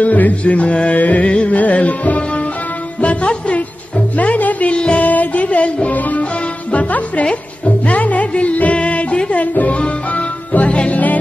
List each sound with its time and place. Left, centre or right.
0.0 s music: left